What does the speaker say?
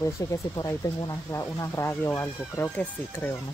Voy a chequear si por ahí tengo una radio o algo. Creo que sí, creo. No.